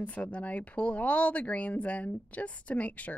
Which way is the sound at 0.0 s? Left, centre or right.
Left.